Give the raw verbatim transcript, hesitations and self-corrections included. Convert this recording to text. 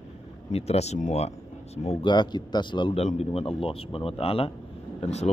Mitra semua. Semoga kita selalu dalam lindungan Allah Subhanahu wa taala dan selalu.